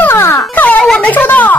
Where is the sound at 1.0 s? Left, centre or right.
Left.